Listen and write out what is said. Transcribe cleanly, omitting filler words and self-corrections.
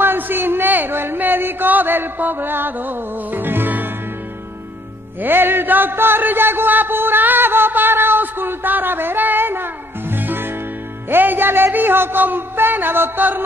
Juan Cisnero, el médico del poblado. El doctor llegó apurado para auscultar a Verena. Ella le dijo con pena: doctor,